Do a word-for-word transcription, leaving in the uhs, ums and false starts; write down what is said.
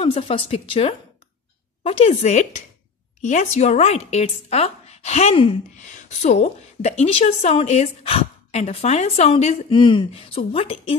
Comes the first picture. What is it? Yes, you are right. It's a hen. So the initial sound is h and the final sound is n. So what is